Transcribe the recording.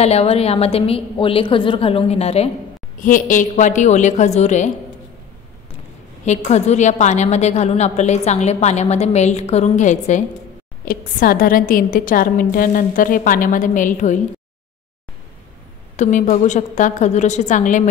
आल्यावर यामध्ये मी ओले खजूर घालून घेणार आहे. हे 1 वाटी ओले खजूर आहे. हे खजूर या पाण्यामध्ये घालून आपल्याला हे चांगले पाण्यामध्ये मेल्ट करून घ्यायचं आहे. एक साधारण 3 ते 4 मिनिटांनंतर हे पाण्यामध्ये मेल्ट होईल. तुम्ही बघू शकता खजूर असे चांगले.